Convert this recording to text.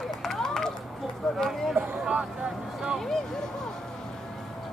Go, Damien.